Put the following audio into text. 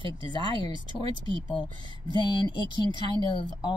Desires towards people, then it can kind of